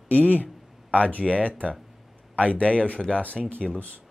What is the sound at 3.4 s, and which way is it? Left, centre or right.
Speech, centre.